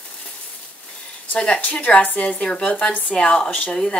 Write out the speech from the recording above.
So I got two dresses. They were both on sale. I'll show you them.